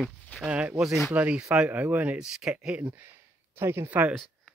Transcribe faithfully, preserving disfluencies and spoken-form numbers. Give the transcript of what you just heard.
Uh, it was in bloody photo, weren't it? It just kept hitting, taking photos.